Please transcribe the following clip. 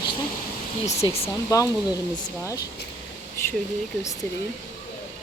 180 bambularımız var. Şöyle göstereyim.